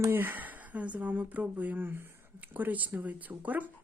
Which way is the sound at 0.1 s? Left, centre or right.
Right.